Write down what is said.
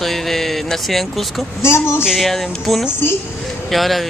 Soy nacida en Cusco, criada en Puno, ¿sí? Y ahora